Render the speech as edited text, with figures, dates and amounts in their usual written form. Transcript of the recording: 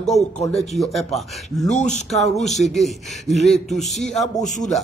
God will connect to your helper. Lose karusege retusi abusuda.